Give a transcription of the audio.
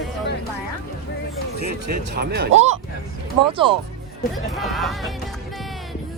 얼마야? 제 자매 아니야? 어? 맞아.